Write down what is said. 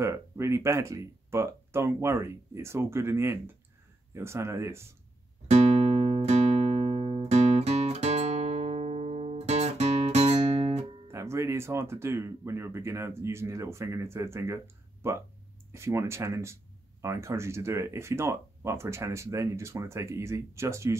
Hurt really badly, but don't worry, it's all good in the end. It'll sound like this. That really is hard to do when you're a beginner, using your little finger and your third finger, but if you want a challenge, I encourage you to do it. If you're not up for a challenge today and you just want to take it easy, just use